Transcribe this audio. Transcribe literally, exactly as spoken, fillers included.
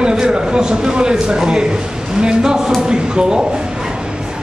Avere la consapevolezza che nel nostro piccolo.